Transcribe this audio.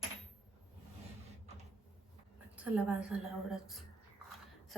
चला, बास झाला एवढाच.